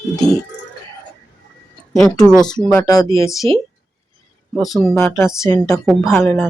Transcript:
দিয়ে একটু রসুন বাটাও দিয়েছি। রসুন বাটার সেন্টটা খুব ভালো লাগে।